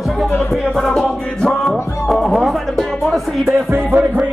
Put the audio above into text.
Drink a little beer, but I won't get drunk. Like the man wanna see that fiend for the green.